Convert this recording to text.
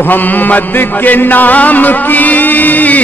मोहम्मद के नाम की।